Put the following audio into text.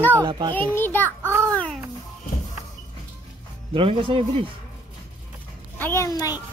No, Kalapate. You need the arm. Drawing ka sa'yo, bilis. I get my.